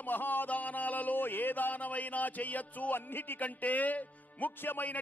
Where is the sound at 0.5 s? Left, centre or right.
Left.